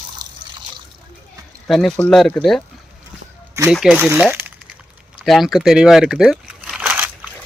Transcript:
தண்ணி ஃபுல்லாக இருக்குது, லீக்கேஜ் இல்லை, டேங்க்கு தெளிவாக இருக்குது.